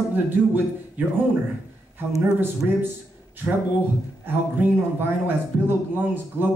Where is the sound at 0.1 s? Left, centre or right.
Right.